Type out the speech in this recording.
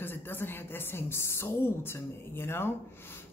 Because it doesn't have that same soul to me, you know?